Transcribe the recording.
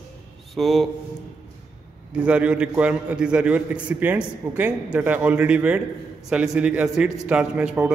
So these are your requirement, these are your excipients, okay, that I already weighed: salicylic acid, starch mash powder.